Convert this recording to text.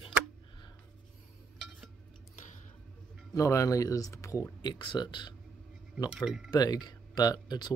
Not only is the port exit not very big, but it's